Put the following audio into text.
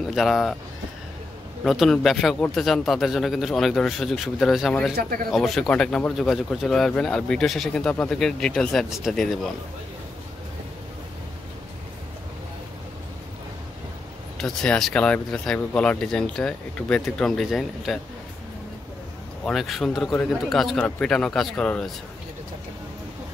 যারা নতুন ব্যবসা করতে চান তাদের জন্য কিন্তু অনেক ধরনের সুযোগ সুবিধা রয়েছে আমাদের। অবশ্যই কন্ট্যাক্ট নাম্বার যোগাযোগ করে চলে আসবেন। আর ভিডিও শেষে কিন্তু আপনাদেরকে ডিটেলস অ্যাড্রেসটা দিয়ে দেবো আমি। এটা হচ্ছে অ্যাশ কালারের ভিতরে থাকবে, গলার ডিজাইনটা একটু ব্যতিক্রম ডিজাইন, এটা অনেক সুন্দর করে কিন্তু কাজ করা, পেটানো কাজ করা রয়েছে।